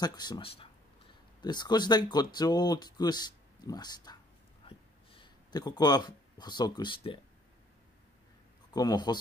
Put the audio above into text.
さくしました。で、少しだけこっちを大きくしました。はい。で、ここは細くして、ここも細